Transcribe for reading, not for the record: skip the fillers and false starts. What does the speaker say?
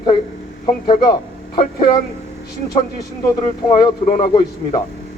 형태가 탈퇴한 신천지 신도들을 통하여 드러나고 있습니다.